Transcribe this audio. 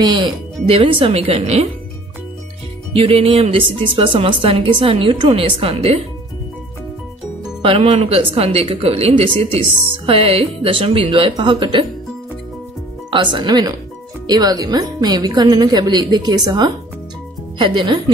මේ දෙවෙනි සමීකරණයේ යුරේනියම් 235 සමස්ථානිකය සහ නියුට්‍රෝනයේ ස්කන්ධය පරමාණුක ස්කන්ධ ඒකක වලින් 236.05කට ආසන්න වෙනවා. ඒ වගේම මේ විඛණ්ඩන කැබලි දෙකේ සහ හැදෙන